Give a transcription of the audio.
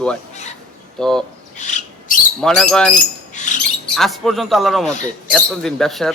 দোয়ায়। তো মনে করেন আজ পর্যন্ত আল্লাহর রহমতে এতদিন ব্যবসা।